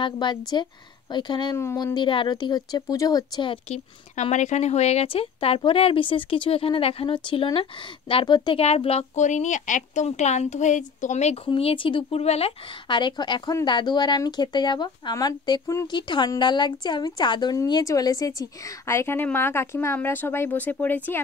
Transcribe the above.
ঢাক বাজছে, ওইখানে মন্দিরে আরতি হচ্ছে, পুজো হচ্ছে আর কি। আমার এখানে হয়ে গেছে। তারপরে আর বিশেষ কিছু এখানে দেখানোর ছিল না। তারপর থেকে আর ব্লগ করিনি, একদম ক্লান্ত হয়ে দমে ঘুমিয়েছি দুপুরবেলায়। আর এখন দাদু আর আমি খেতে যাব। আমার দেখুন কি ঠান্ডা লাগছে, আমি চাদর নিয়ে চলে এসেছি। আর এখানে মা, কাকিমা আমরা সবাই বসে পড়েছি।